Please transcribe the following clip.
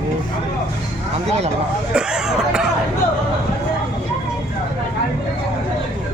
শান্তি পেলাম না।